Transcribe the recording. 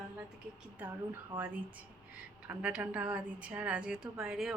জানলা থেকে কি দারুণ হাওয়া দিচ্ছে, ঠান্ডা ঠান্ডা হাওয়া দিচ্ছে। আর আজকে তো বাইরে।